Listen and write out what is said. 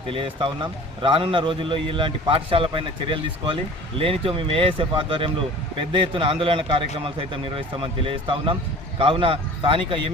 తెలియజేస్తా ఉన్నాం. రానున్న రోజుల్లో ఇలాంటి పాఠశాల పైన చర్యలు తీసుకోవాలి. లేనిచో మేము ఏఐఎస్ఎఫ్ ఆధ్వర్యంలో పెద్ద ఎత్తున ఆందోళన కార్యక్రమాలు సైతం నిర్వహిస్తామని తెలియజేస్తా ఉన్నాం. కావున స్థానిక